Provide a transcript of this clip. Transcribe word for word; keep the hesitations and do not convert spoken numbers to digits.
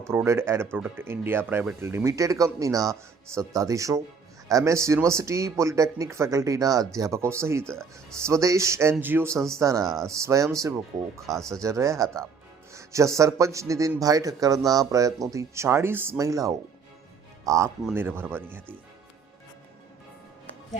પ્રોડેડ add product India private limited કંપનીના સત્તાધીશો, MS university polytechnic ફેકલ્ટીના અધ્યાપકો સહિત સ્વદેશ એનજીઓ સંસ્થાના સ્વયંસેવકો ખાસ હાજર રહ્યા હતા, જ્યાં સરપંચ નીતિનભાઈ ઠક્કરના પ્રયત્નોથી ચાળીસ મહિલાઓ આત્મનિર્ભર બની હતી.